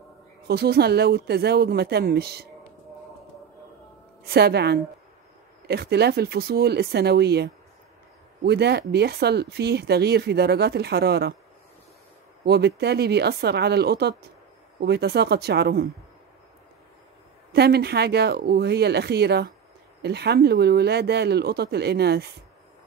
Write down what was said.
خصوصا لو التزاوج ما تمش. سابعا، اختلاف الفصول السنوية، وده بيحصل فيه تغيير في درجات الحرارة، وبالتالي بيأثر على القطط وبيتساقط شعرهم. تامن حاجة وهي الأخيرة، الحمل والولادة للقطط الإناث.